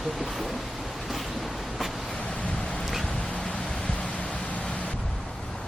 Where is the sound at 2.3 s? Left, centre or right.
Centre.